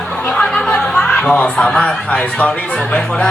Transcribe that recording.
ก็สามารถถ่าย story ส่งไปให้เขาได้